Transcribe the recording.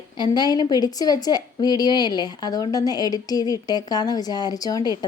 എന്തായാലും പിടിച്ചു വെച്ച വീഡിയോയല്ലേ, അതുകൊണ്ടൊന്ന് എഡിറ്റ് ചെയ്ത് ഇട്ടേക്കാമെന്ന് വിചാരിച്ചുകൊണ്ട് ഇട്ട.